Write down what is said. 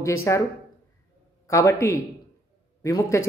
చేశారు. కాబట్టి విముక్త.